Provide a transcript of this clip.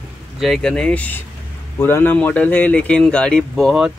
जय गणेश। पुराना मॉडल है लेकिन गाड़ी बहुत।